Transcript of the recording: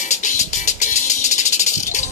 (no speech)